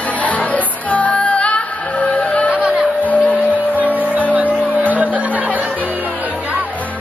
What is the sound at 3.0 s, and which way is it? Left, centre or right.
Music, left.